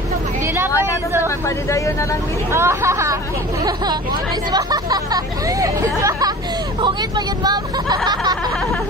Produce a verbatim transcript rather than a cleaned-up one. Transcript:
Di na ko iso. Magpanidayo na lang ni. Isma. Isma. Hungit pa yun, ma'am.